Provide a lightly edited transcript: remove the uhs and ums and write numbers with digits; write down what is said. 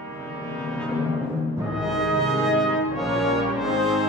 (no speech)